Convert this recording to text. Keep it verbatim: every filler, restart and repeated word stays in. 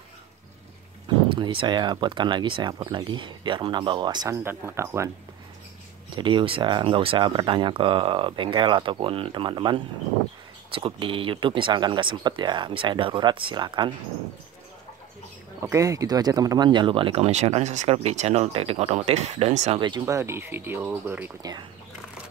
Nanti saya buatkan lagi, saya upload lagi biar menambah wawasan dan pengetahuan. Jadi usah, nggak usah bertanya ke bengkel ataupun teman-teman, cukup di YouTube misalkan nggak sempet ya, misalnya darurat silakan. Oke, gitu aja teman-teman. Jangan lupa like, comment, share, dan subscribe di channel Teknik Otomotif. Dan sampai jumpa di video berikutnya.